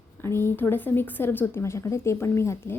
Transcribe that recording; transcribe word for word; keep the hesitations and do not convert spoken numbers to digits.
आणि थोडंसं mix herbs होते माझ्याकडे, ते पण मी घातले.